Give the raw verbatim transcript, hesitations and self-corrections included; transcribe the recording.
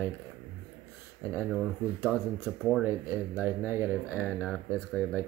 Like, and anyone who doesn't support it is like negative and uh, basically like.